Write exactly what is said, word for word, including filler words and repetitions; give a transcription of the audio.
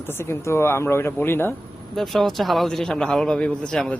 কিন্তু আমরা ওইটা বলি না। ব্যবসা হচ্ছে হালাল জিনিস, আমরা হালাল ভাবেই বলতেছি আমাদের।